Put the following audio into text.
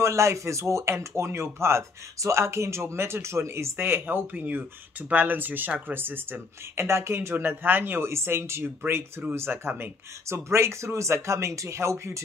Life as well and on your path. So Archangel Metatron is there helping you to balance your chakra system. And Archangel Nathaniel is saying to you, breakthroughs are coming. So breakthroughs are coming to help you to